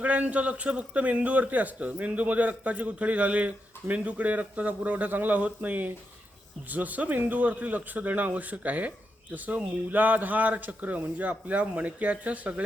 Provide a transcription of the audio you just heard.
सगळ्यांचं लक्ष फक्त मेंदूवरती असतं. मेंदूमध्ये रक्ताची गुठळी झाली, मेंदूकडे रक्ताचा पुरवठा चांगला होत नाही. जसं मेंदूवरती लक्ष देणं आवश्यक आहे, तसं मूलाधार चक्र म्हणजे आपल्या मणक्याच्या सगळ्या.